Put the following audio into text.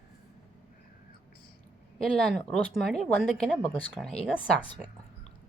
ಎಲ್ಲನೂ ರೋಸ್ಟ್ ಮಾಡಿ ಒಂದಕ್ಕೇ ಬಗ್ಗಿಸ್ಕೊಳ್ಳೋಣ. ಈಗ ಸಾಸಿವೆ.